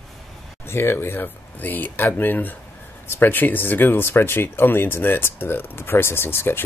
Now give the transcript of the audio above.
Here we have the admin spreadsheet. This is a Google spreadsheet on the internet that the ProcessingSketches